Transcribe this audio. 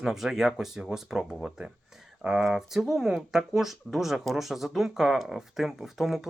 Вже якось його спробувати. В цілому також дуже хороша задумка в тому.